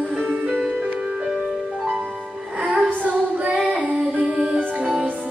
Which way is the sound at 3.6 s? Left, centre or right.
Right.